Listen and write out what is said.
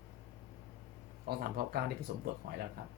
2399นี่ผสมเปลือกหอยแล้วครับ